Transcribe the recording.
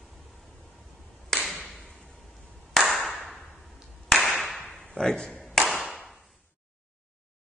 Thanks.